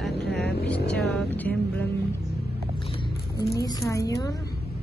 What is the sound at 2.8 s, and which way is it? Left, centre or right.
Music, centre.